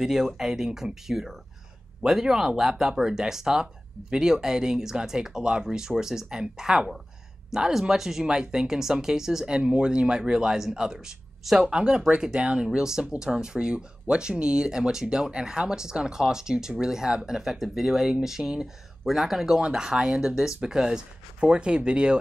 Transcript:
Video editing computer. Whether you're on a laptop or a desktop, video editing is going to take a lot of resources and power. Not as much as you might think in some cases, and more than you might realize in others. So I'm going to break it down in real simple terms for you, what you need and what you don't, and how much it's going to cost you to really have an effective video editing machine. We're not going to go on the high end of this because 4K video